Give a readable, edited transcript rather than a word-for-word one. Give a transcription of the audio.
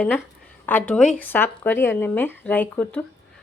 આ ધોઈ સાફ કરી અને મેં રાખ્યું હતું.